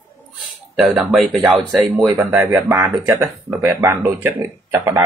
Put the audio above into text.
ទៅដើម្បីប្រយោជន៍ស្អីមួយប៉ុន្តែវាអត់បានដូចចិត្តដល់ពេលអត់បានដូចចិត្តចាប់ផ្ដើម។